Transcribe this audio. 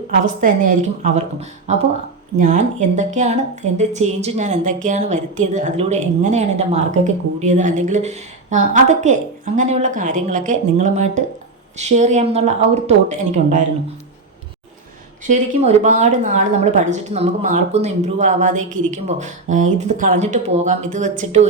അവസ്ഥ തന്നെയായിരിക്കും അവർക്കും. അപ്പോൾ ഞാൻ എന്തൊക്കെയാണ് എന്റെ ചേഞ്ച്, ഞാൻ എന്തൊക്കെയാണ് വരുത്തിയത്, അതിലൂടെ എങ്ങനെയാണ് എന്റെ മാർക്കൊക്കെ കൂടിയത്, അല്ലെങ്കിൽ അതൊക്കെ അങ്ങനെയുള്ള കാര്യങ്ങളൊക്കെ നിങ്ങളുമായിട്ട് ഷെയർ ചെയ്യാമെന്നുള്ള ആ ഒരു തോട്ട് എനിക്കുണ്ടായിരുന്നു. ശരിക്കും ഒരുപാട് നാൾ നമ്മൾ പഠിച്ചിട്ട് നമുക്ക് മാർക്കൊന്നും ഇമ്പ്രൂവ് ആവാതെയൊക്കെ ഇരിക്കുമ്പോൾ ഇത് കളഞ്ഞിട്ട് പോകാം, ഇത് വെച്ചിട്ട്.